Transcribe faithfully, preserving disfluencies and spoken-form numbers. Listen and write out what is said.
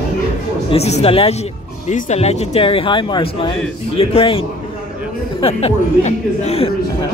This is the leg- This is the legendary HIMARS, man. Ukraine. The Marine Corps League is out here as well.